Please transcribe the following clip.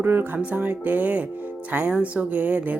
를 감상할 때 자연 속에.